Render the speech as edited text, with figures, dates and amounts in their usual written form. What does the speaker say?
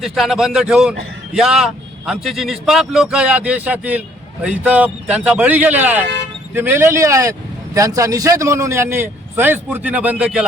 प्रतिष्ठानं बंद ठेवून या आमचे जी निष्पाप लोक या देशातील इथं त्यांचा बळी गेलेला आहे, ते मेलेली आहेत, त्यांचा निषेध म्हणून यांनी स्वयंस्फूर्तीनं बंद केला.